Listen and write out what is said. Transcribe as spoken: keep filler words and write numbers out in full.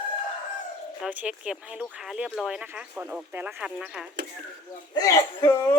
เราเช็คเก็บให้ลูกค้าเรียบร้อยนะคะ ก่อนออกแต่ละคันนะคะ